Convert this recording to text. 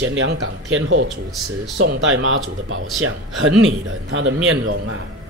贤良港天后主持宋代妈祖的宝像，很拟人，她的面容啊。